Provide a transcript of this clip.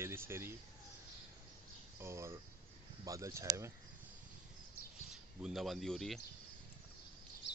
सेरी और बादल छाए हुए, बूंदाबांदी हो रही है।